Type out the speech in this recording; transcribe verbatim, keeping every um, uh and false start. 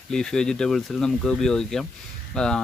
Leaf വെജിറ്റബിൾസിൽ നമുക്ക് ഉപയോഗിക്കാം.